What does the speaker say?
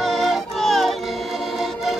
Traídas.